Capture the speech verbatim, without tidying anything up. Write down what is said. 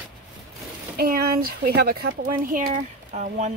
And we have a couple in here. Uh, one.